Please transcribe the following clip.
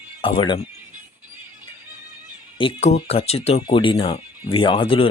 అవడం, ఎక్కువ ఖర్చుతో కూడిన వ్యాధులు.